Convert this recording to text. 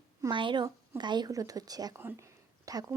মায়েরও গায়ে হলুদ হচ্ছে এখন। ঠাকুর।